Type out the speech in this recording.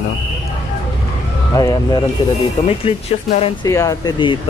No? Ayan, meron sila dito. May cleat shoes na rin si ate dito.